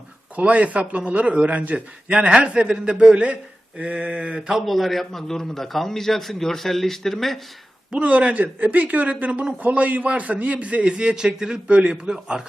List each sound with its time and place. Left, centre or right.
0.3 s a man's voice: right
4.6 s a man's voice: centre
7.9 s a man's voice: right